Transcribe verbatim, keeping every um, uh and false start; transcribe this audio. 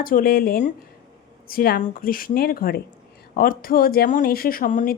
চলে এলেন শ্রীরামকৃষ্ণের ঘরে। অর্থ যেমন এসে সমন্বিত।